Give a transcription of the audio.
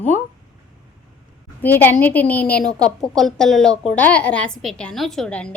వీటన్నిటిని నేను కప్పు కొలతలలో కూడా రాసి పెట్టాను, చూడండి.